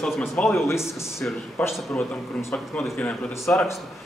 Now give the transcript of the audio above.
Saucamais value lists, kas ir pašsaprotami, kur mēs faktiski nodefinējam šo te sarakstu.